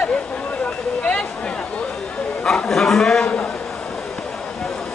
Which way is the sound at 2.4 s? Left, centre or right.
Centre.